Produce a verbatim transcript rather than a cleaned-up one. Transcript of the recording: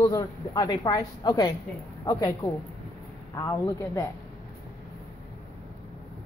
Those are are they priced? Okay. They are. Okay, cool. I'll look at that.